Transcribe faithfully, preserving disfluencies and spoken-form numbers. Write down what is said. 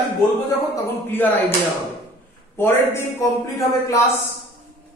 আমি বলবো যখন তখন ক্লিয়ার আইডিয়া হবে। পরের দিন কমপ্লিট হবে ক্লাস।